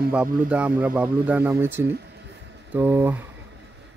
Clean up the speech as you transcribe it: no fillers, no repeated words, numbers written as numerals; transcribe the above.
বাবলুদা, আমরা বাবলুদা নামে চিনি। তো।